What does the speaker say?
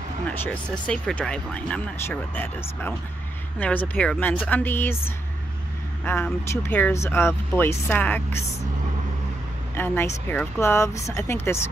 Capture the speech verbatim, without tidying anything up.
I'm not sure. It says safe for driveline. I'm not sure what that is about. And there was a pair of men's undies, um, two pairs of boys' socks, a nice pair of gloves. I think this